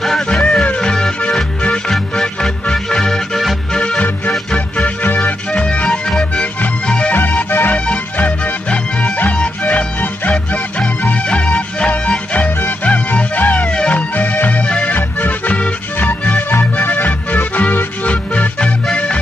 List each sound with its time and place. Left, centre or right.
0.3 s music: centre
7.2 s music: left
15.0 s accordion: left
16.1 s music: left